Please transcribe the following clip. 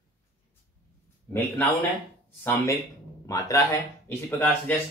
Milk noun है, some milk मात्रा है। इसी प्रकार से जैसे।